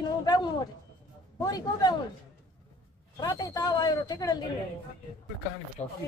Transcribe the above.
हूँ बेहूँ पूरी को बेहूँ राते ताव आयो टिकट लीने। कहानी बताओ।